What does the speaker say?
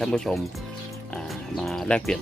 ท่านผู้ชม มาแลกเปลี่ยน